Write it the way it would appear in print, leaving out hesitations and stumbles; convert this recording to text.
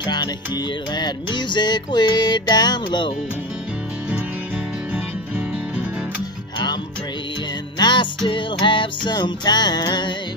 Trying to hear that music way down low. I'm praying I still have some time.